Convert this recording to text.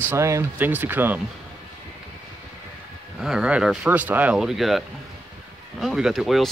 Sign, things to come. All right, our first aisle, what do we got? Oh, we got the oil.